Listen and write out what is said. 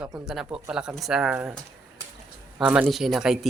Papunta na po pala kami sa mama ni Sheena kay.